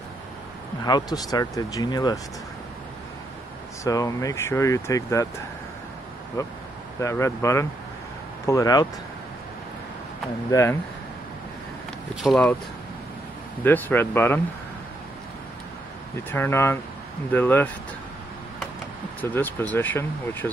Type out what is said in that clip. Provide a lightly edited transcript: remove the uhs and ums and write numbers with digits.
How to start the GenieLift. So make sure you take that red button, pull it out, and then you pull out this red button. You turn on the lift to this position, which is